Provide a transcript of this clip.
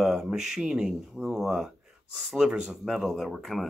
Machining little slivers of metal that were kind of